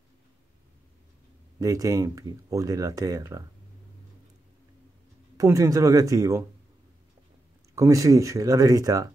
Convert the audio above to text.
Dei tempi o della terra. Punto interrogativo. Come si dice, la verità.